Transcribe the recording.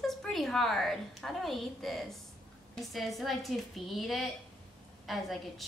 This is pretty hard. How do I eat this? It says to feed it as like a